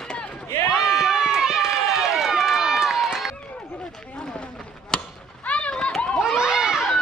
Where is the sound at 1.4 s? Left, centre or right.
Centre.